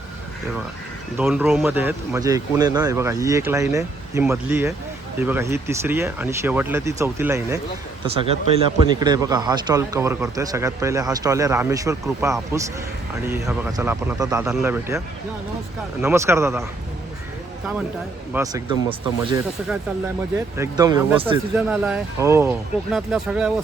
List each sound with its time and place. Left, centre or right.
1.1 s speech: centre
8.8 s speech: centre
18.3 s speech: centre
20.6 s speech: centre
21.5 s speech: centre